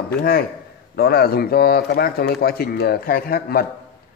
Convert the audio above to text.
Thứ hai đó là dùng cho các bác trong cái quá trình khai thác mật.